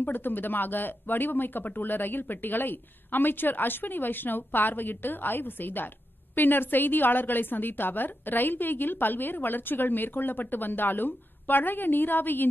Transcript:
மேம்படுத்தும் விதமாக வடிவமைக்கப்பட்டுள்ள ரயில் பெட்டிகளை அமைச்சர் அஸ்வினி வைஷ்ணவ் பார்வையிட்டு ஆய்வு செய்தார். பின்னர் செய்தியாளர்களை சந்தித்த அவர், ரயில்வேயில் பல்வேறு வளர்ச்சிகள் மேற்கொள்ளப்பட்டு வந்தாலும் பழைய நீராவி.